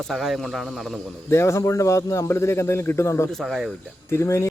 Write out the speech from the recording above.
സഹായം കൊണ്ടാണ് നടന്നു പോകുന്നത്. ദേവസ്വം ബോർഡിന്റെ ഭാഗത്തുനിന്ന് അമ്പലത്തിലേക്ക് എന്തെങ്കിലും കിട്ടുന്നുണ്ടോ? ഒരു സഹായവും ഇല്ല. തിരുമേനി.